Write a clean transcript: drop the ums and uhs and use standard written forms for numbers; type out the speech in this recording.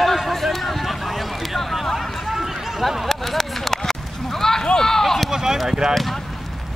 Graj, graj.